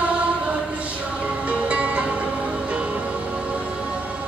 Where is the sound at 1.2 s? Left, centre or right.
Right.